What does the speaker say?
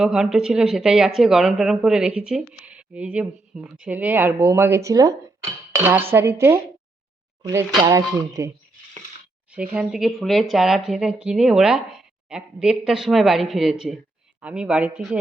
ঘন্ট ছিল সেটাই আছে, গরম টরম করে রেখেছি। এই যে ছেলে আর বৌমা গেছিলো নার্সারিতে ফুলের চারা কিনতে, সেখান থেকে ফুলের চারা টেরা কিনে ওরা 1-1:30টার সময় বাড়ি ফিরেছে। আমি বাড়ি থেকে।